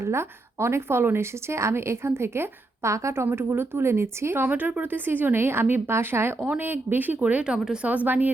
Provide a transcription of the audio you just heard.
অনেক ফলন এসেছে। আমি এখান থেকে পাকা টমেটোগুলো তুলে নিচ্ছি। টমেটোর প্রতি সিজনেই আমি বাসায় অনেক বেশি করে টমেটো সস বানিয়ে।